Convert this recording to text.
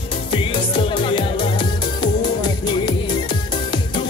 Ти стояла у вікні.